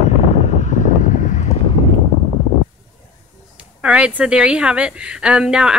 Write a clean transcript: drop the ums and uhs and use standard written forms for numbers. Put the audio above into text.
All right, so there you have it. Now